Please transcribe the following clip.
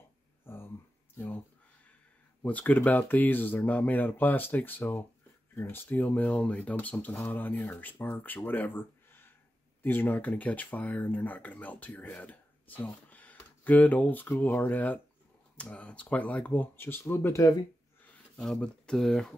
You know, what's good about these is they're not made out of plastic, so if you're in a steel mill and they dump something hot on you or sparks or whatever, these are not going to catch fire and they're not going to melt to your head. So good old school hard hat. It's quite likable. It's just a little bit heavy, but the